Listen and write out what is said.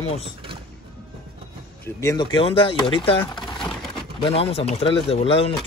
Estamos viendo qué onda y ahorita, bueno, vamos a mostrarles de volada uno.